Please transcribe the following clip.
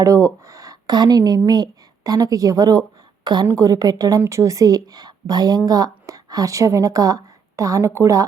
కానీ నిమ్మి తనకు ఎవరో గన్ గురిపెట్టడం చూసి భయంగా హర్ష వెనుక తాను కూడా.